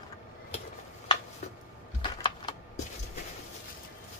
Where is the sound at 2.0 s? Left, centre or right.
Centre.